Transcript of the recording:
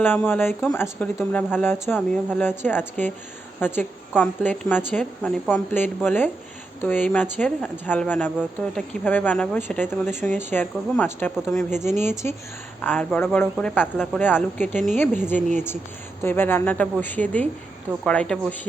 আসসালামু আলাইকুম, আশা করি তোমরা ভালো আছো, আমিও ভালো আছি। আজকে হচ্ছে কমপ্লেট মাছের, মানে পমপ্লেট বলে, তো এই মাছের ঝাল বানাবো। তো এটা কিভাবে বানাবো সেটাই তোমাদের সঙ্গে শেয়ার করব। মাছটা প্রথমে ভেজে নিয়েছি, আর বড় বড় করে পাতলা করে আলু কেটে নিয়ে ভেজে নিয়েছি। তো এবার রান্নাটা বসিয়ে দিই। তো কড়াইটা বসিয়ে